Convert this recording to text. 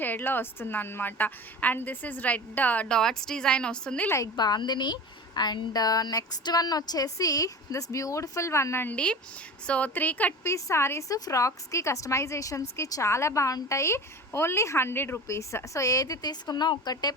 షేడ్లో వస్తుంది అనమాట. And this is red dots design వస్తుంది, like bandhani. And next one వచ్చేసి this beautiful one అండి. So 3 cut piece saris, ఫ్రాక్స్కి, కస్టమైజేషన్స్కి చాలా బాగుంటాయి. Only 100 rupees. So ఏది తీసుకున్నా ఒక్కటే.